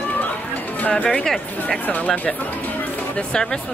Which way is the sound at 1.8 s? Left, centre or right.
Left.